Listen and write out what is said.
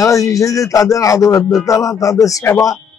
এসেছে তাদের আদর অভ্যর্থনা, তাদের সেবা।